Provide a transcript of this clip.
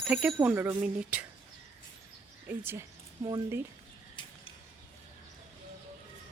থেকে 15 মিনিট। এই যে মন্দির।